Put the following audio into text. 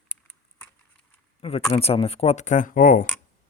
Wykręcamy wkładkę. O!